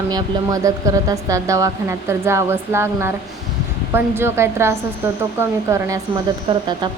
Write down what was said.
आपलं मदत करत असतात. दवाखान्यात तर जावंच लागणार, पण जो काही त्रास असतो तो कमी करण्यास मदत करतात.